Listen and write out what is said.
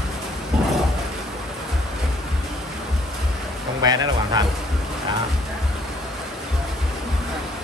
Con be đó là hoàn thành. Đó.